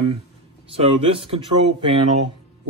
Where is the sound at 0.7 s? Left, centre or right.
Centre.